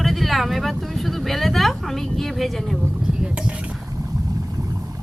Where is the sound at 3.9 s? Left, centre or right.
Right.